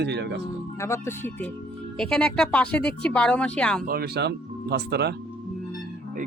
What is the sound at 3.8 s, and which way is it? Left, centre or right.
Speech, right.